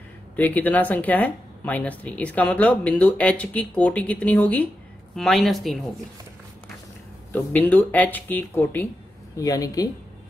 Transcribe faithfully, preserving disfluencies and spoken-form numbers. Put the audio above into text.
तो ये कितना संख्या है, माइनस थ्री। इसका मतलब बिंदु H की कोटि कितनी होगी, माइनस तीन होगी। तो बिंदु H की कोटि यानी कि।